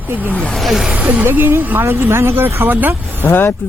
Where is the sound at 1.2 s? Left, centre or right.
Right.